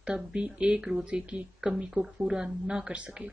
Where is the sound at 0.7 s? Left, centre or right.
Centre.